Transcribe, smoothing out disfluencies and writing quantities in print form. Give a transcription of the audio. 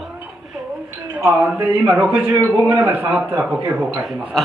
で今65ぐらいまで下がったら呼吸法を変えてます。